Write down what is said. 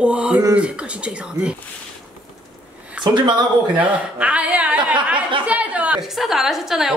와, 이거 색깔 진짜 이상한데? 손질만 하고 그냥. 아니, 드셔야죠. 식사도 안 하셨잖아요.